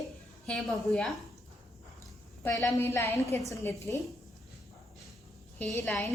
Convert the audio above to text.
हे बघूया. पहिला मी लाईन खेचून घेतली. ही लाईन.